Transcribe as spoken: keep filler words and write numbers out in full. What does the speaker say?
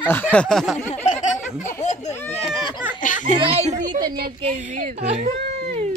Ay, sí, tenías que decir. Sí.